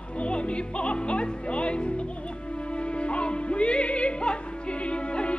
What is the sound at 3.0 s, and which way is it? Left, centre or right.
Music, left.